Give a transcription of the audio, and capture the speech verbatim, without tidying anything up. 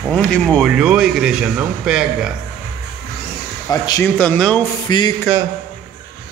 Onde molhou, igreja, não pega. A tinta não fica.